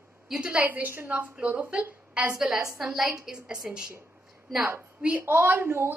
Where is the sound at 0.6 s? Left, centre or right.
Right.